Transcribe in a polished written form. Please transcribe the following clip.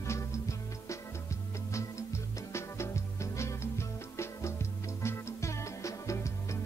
(no speech)